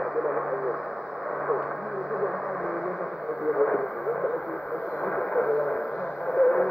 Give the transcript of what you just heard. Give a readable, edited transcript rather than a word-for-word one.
To wasu jama'a ne lokacin da ake yin aikin hajji wanda ake mutunta bayani. Muna fata.